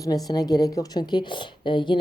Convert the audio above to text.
Üzmesine gerek yok. Çünkü yine.